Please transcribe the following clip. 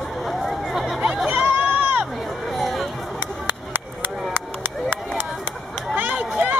Hey, Kim! Hey, Kim!